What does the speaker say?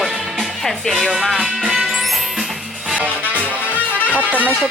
แผ่นเสียงเยอะมาก แทบจะไม่ใช่